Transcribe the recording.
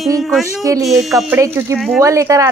थी कुश के लिए कपड़े, क्योंकि बुआ लेकर।